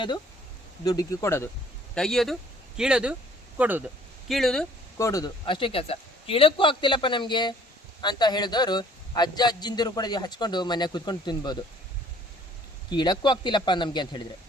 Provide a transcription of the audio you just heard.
ಅದು ದುಡ್ಡಿಗೆ ಕೊಡೋದು, ತೆಗಿಯೋದು, ಕೀಳೋದು, ಕೊಡೋದು, ಕೀಳೋದು, ಕೊಡೋದು, ಅಷ್ಟೇ ಕೆಲಸ. ಕೀಳಕ್ಕೂ ಆಗ್ತಿಲ್ಲಪ್ಪ ನಮಗೆ ಅಂತ ಹೇಳಿದವರು ಅಜ್ಜ ಅಜ್ಜಿಂದರು ಕೂಡ ಇದು ಹಚ್ಕೊಂಡು ಮನೆ ಕೂತ್ಕೊಂಡು ತಿನ್ಬೋದು. ಕೀಳಕ್ಕೂ ಆಗ್ತಿಲ್ಲಪ್ಪ ನಮಗೆ ಅಂತ ಹೇಳಿದರೆ.